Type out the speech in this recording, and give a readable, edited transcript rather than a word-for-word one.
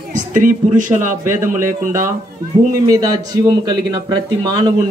స్త్రీ పురుషుల భేదము లేకుండా భూమి మీద జీవము కలిగిన ప్రతి మానవుని.